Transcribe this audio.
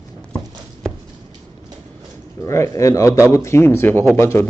Alright, and our double teams, we have a whole bunch of